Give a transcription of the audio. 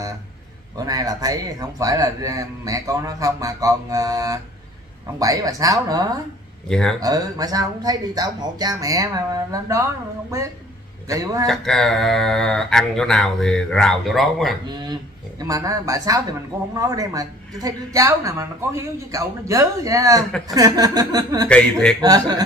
Bữa nay là thấy không phải là mẹ con nó không mà còn ông Bảy bà Sáu nữa. Vậy hả? Ừ, mà sao không thấy đi tảo mộ cha mẹ mà lên đó không biết. Kỳ quá. Chắc ăn chỗ nào thì rào chỗ đó quá. Ừ. Nhưng mà nó bà Sáu thì mình cũng không nói đi, mà thấy đứa cháu nào mà nó có hiếu với cậu nó dữ vậy. Kỳ thiệt.